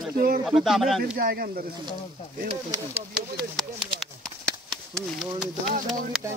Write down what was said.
फिर जाएगा अंदर।